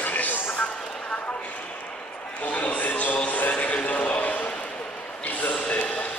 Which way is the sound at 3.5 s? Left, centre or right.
Left.